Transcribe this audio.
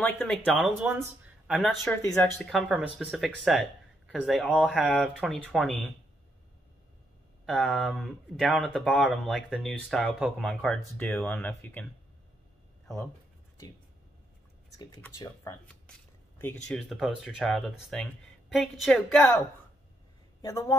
Like the McDonald's ones, I'm not sure if these actually come from a specific set, because they all have 2020 down at the bottom like the new style Pokemon cards do. I don't know if you can... Hello? Dude. Let's get Pikachu up front. Pikachu is the poster child of this thing. Pikachu, go! You're the one.